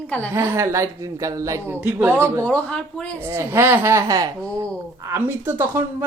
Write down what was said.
Colour? হ্যাঁ হ্যাঁ, light green colour, light green, ঠিক বলেছো। বড় বড় হার পরে এসেছিল। হ্যাঁ হ্যাঁ হ্যাঁ। ও। আমি তো তখন।